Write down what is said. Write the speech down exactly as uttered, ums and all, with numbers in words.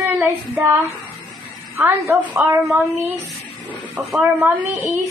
Realize the hand of our mommies of our mommy is.